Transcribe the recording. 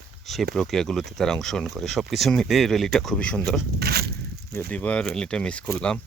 সেই প্রক্রিয়াগুলোতে তারা অংশগ্রহণ করে। সব কিছু মিলে র্যালিটা খুবই সুন্দর। যদি বা র্যালিটা মিস করলাম।